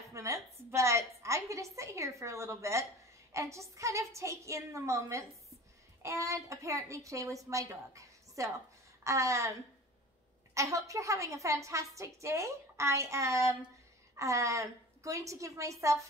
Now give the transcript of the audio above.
Minutes, but I'm going to sit here for a little bit and just kind of take in the moments and apparently play with my dog. So, I hope you're having a fantastic day. I am going to give myself